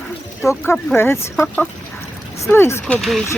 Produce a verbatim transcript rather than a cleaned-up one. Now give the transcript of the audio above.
То капець. Слизько дуже.